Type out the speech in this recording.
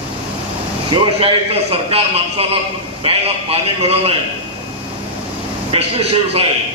शिवशाहीचं सरकार माणसाला प्यायला पाणी मिळवलं नाही, कसली शिवशाही?